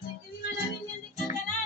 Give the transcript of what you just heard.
Que viva la Virgen de Candelaria.